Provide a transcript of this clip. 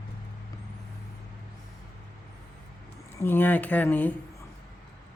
ง่ายๆแค่นี้